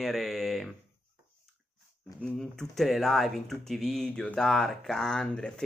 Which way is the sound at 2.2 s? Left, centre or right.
Centre.